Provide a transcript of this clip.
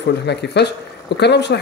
هنا كيفاش. وكان واش راح.